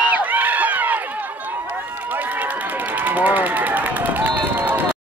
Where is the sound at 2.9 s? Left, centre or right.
Right.